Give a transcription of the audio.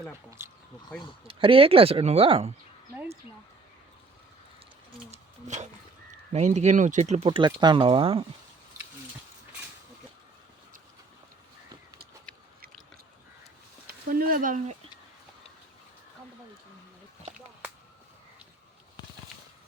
హరి, ఏ class రా నువ్వా? నైన్త్కి నువ్వు చెట్లు పుట్టలు ఎక్కుతా ఉన్నావా? కొన్ని బాగున్నాయి.